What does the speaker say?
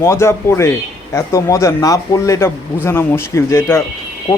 মজা পড়ে, এত মজা না পড়লে এটা বোঝানো মুশকিল যে এটা।